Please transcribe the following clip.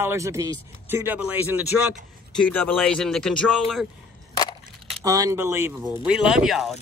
A piece. 2 AA's in the truck, 2 AA's in the controller. Unbelievable. We love y'all.